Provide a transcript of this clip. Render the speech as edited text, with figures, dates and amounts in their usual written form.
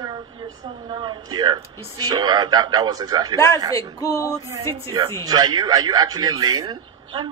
You're so nice. Yeah. You see? So that was exactly what That's a happened. good citizen. Yeah. So are you actually Lynn? I'm